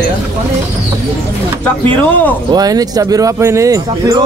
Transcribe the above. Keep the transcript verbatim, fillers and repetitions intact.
Cak biru. Wah, ini cicak biru apa ini? Cak biru.